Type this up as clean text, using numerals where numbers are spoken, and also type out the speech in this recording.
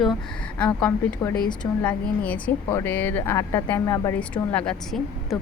Complete করে stone লাগিয়ে নিয়েছি। পরের আটটাতে আমি আবার স্টোন লাগাচ্ছি। তো।